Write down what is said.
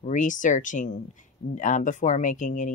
Researching before making any